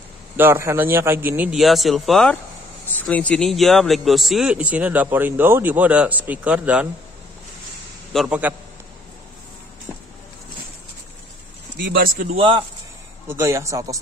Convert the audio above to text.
Door handle-nya kayak gini, dia silver. Screen sini dia black glossy, di sini ada power window, di bawah ada speaker dan door pocket. Di baris kedua lega ya Seltos.